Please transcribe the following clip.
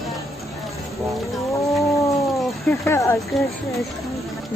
Oo, arkadaşlar.